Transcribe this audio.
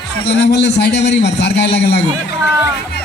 সোজা না পারলে সাইডে বাড়ি মার, তার গায়ে লাগে লাগো।